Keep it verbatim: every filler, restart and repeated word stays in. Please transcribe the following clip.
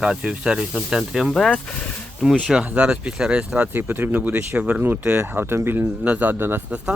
В сервісному центрі М В С, тому що зараз після реєстрації потрібно буде ще вернути автомобіль назад до нас на станцію.